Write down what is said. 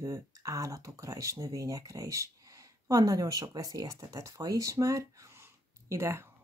Állatokra és növényekre is. Van nagyon sok veszélyeztetett fa is már. Ide.